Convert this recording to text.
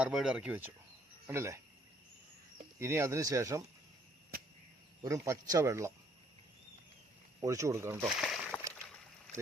Carbide ഇറക്കി വെച്ചു, കണ്ടില്ലേ? ഇനി അതിന് ശേഷം ഒരു പച്ച വെള്ളം ഒഴിച്ചു കൊടുക്കണം കേട്ടോ.